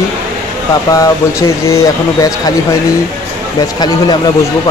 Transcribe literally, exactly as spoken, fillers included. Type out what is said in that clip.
পাপা বলছে যে এখনও ব্যাচ খালি হয়নি, ব্যাচ খালি হলে আমরা বসবো।